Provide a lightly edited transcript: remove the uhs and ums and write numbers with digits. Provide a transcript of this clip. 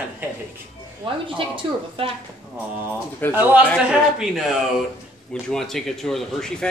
Headache. Why would you take a tour of a factory? Aw. I Depends on the lost a factory. happy note. Would you want to take a tour of the Hershey factory?